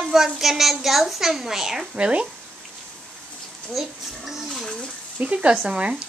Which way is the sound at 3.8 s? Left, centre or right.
Centre.